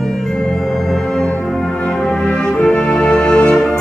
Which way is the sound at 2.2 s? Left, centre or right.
Centre.